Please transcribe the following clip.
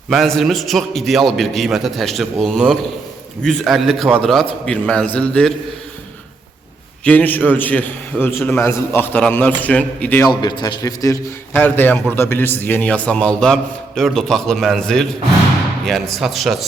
Mənzilimiz çox ideal bir qiymətə təklif olunur. 150 kvadrat bir mənzildir. Geniş ölçülü mənzil axtaranlar üçün ideal bir təklifdir. Hər deyən burada bilirsiniz, Yeni Yasamalda 4 otaqlı mənzil, yəni satışa.